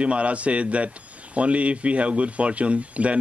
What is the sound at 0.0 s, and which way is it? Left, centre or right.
Mantra, right.